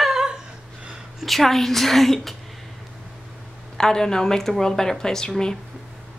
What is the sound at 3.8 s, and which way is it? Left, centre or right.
A woman's voice, centre.